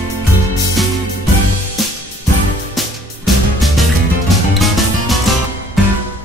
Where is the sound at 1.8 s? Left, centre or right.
Centre.